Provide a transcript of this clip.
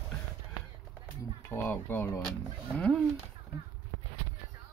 拖有够乱，嗯。